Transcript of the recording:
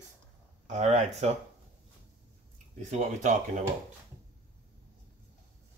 Alright, so this is what we're talking about.